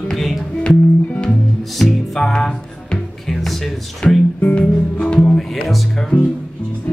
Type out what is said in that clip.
Again, see if I can set it straight. I'm gonna ask her.